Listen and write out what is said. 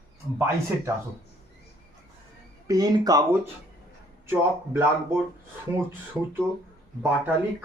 22-এরটা আসো, পেন, কাগজ, চক, ব্ল্যাকবোর্ড, সূচ, সুতো, বাটালি।